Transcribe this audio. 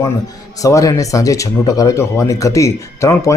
સવારે અને સાંજે 96% રહ્યો. હવાની ગતિ 3.